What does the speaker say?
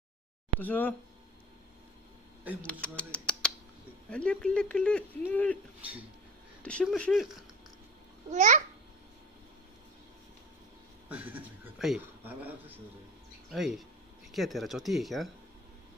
Tusu. Lek, lek, lek, lek. Tusu, musu. Ai. Ai, क्या तेरा चोटी है क्या?